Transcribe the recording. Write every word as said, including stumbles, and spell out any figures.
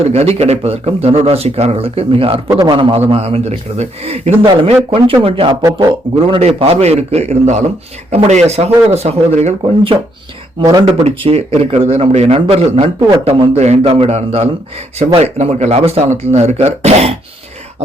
கதி கிடைப்பதற்கும் தனுராசிக்காரர்களுக்கு மிக அற்புதமான மாதமாக அமைந்திருக்கிறது. இருந்தாலுமே கொஞ்சம் கொஞ்சம் அப்பப்போ குருவனுடைய பார்வை இருக்கு. இருந்தாலும் நம்முடைய சகோதர சகோதரிகள் கொஞ்சம் முரண்டு பிடிச்சு இருக்கிறது. நம்முடைய நண்பர்கள் நட்பு வட்டம் வந்து ஐந்தாம் வீடாக இருந்தாலும் செவ்வாய் நமக்கு லாபஸ்தானத்தில் தான் இருக்கார்.